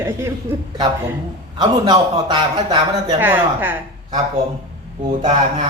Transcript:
ครับผมเอารุ่นเอาตาพระตามาตั้งแต่โม่เนาะ ค่ะ ครับผมปูตางา